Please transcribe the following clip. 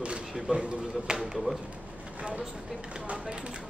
Dzisiaj bardzo dobrze zaprezentować. Πάντως αυτοί που τον παίξουν στο